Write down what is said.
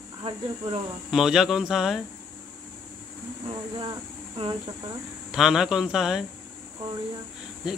हरदिनपुरवा। मौजा कौन सा है? मौजा छपरा। थाना कौन सा है? कौड़िया।